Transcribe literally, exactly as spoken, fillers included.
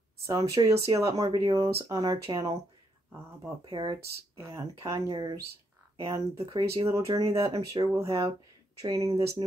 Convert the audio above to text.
So I'm sure you'll see a lot more videos on our channel uh, about parrots and conures and the crazy little journey that I'm sure we'll have training this new.